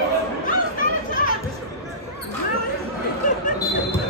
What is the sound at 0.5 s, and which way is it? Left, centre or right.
Chatter, left.